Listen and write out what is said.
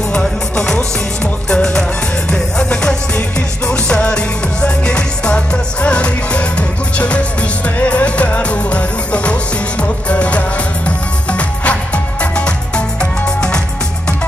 100% ինձ մոտ կգան։ Դե Օդնոկլասնիկից դուրս արի ու զանգերիս պատասխանի, թե դու չլես մյուսները կան ու 100% ինձ մոտ կգան։